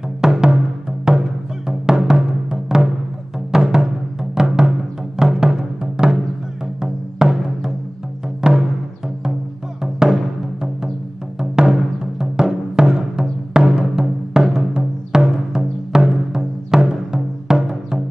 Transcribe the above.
(no speech)